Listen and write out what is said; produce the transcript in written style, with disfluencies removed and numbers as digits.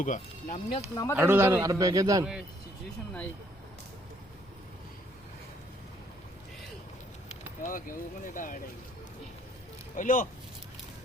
আরো যান, আর ব্যাগে যান। সিচুয়েশন নাই। ওকে, ওখানে এটা আড়াই। হইলো।